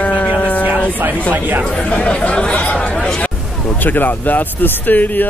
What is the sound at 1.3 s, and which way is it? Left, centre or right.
Speech, right.